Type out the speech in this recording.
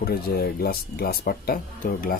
উপরে যে গ্লাস পার্টটা, তো গ্লাস।